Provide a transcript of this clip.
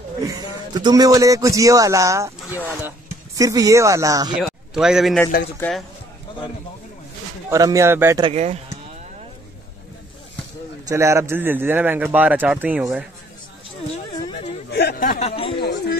तो तुम भी बोले कुछ ये वाला, ये वाला, सिर्फ ये वाला। तो गाइस अभी नेट लग चुका है और हम यहाँ पे बैठ रखे हैं। चले यार अब जल्दी जल्दी देना, बैंकर 12-4 तो ही हो गए।